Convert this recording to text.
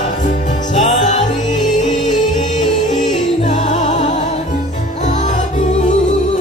Sarina. Aku.